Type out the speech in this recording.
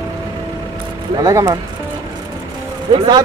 Malaika ma'am. एक साथ।